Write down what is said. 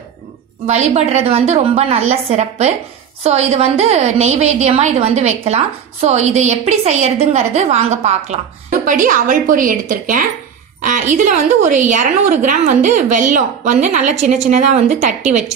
வழிபடுறது வந்து ரொம்ப நல்ல சிறப்பு. ஸோ இது வந்து நெய்வேத்தியமாக இது வந்து வைக்கலாம். ஸோ இது எப்படி செய்யறதுங்கிறது வாங்க பார்க்கலாம். ஒரு படி அவல் பொரி எடுத்திருக்கேன். இதில் வந்து ஒரு 200 கிராம் வந்து வெல்லம் வந்து நல்லா சின்ன சின்னதாக வந்து தட்டி வச்சு.